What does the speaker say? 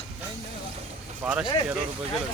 1213 रुपये गेलं.